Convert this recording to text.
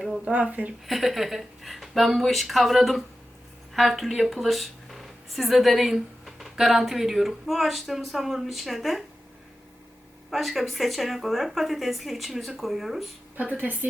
Oldu. Aferin. Ben bu işi kavradım. Her türlü yapılır. Siz de deneyin. Garanti veriyorum. Bu açtığımız hamurun içine de başka bir seçenek olarak patatesli içimizi koyuyoruz. Patatesli.